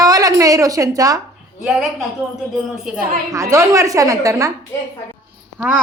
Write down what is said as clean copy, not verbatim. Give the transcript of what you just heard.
केव्हा लग्न आहे रोशनचा? एवढ्यात नाही, तो म्हणतो 2 वर्षे काय. हा, 2 वर्षानंतर ना. हा.